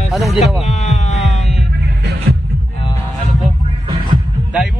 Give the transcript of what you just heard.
Anong ginawa? Ng, ano to? Daewoo.